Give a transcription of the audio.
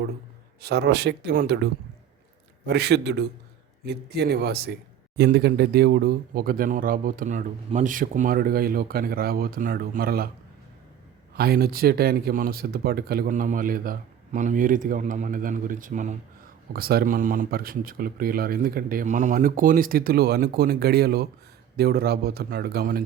సర్వశక్తివంతుడు, పరిశుద్ధుడు, నిత్య నివాసి. ఎందుకంటే దేవుడు ఒక దినం రాబోతున్నాడు, మనుష్య కుమారుడిగా ఈ లోకానికి రాబోతున్నాడు. మరలా ఆయన వచ్చే టయానికి మనం సిద్ధపాటు కలిగి ఉన్నామా లేదా, మనం ఏ రీతిగా ఉన్నామా అనే దాని గురించి మనం ఒకసారి మనం పరీక్షించుకోవాలి ప్రియులారా. ఎందుకంటే మనం అనుకోని స్థితిలో, అనుకోని గడియలో దేవుడు రాబోతున్నాడు. గమనించ.